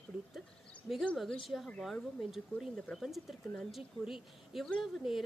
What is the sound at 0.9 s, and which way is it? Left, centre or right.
Speech, left.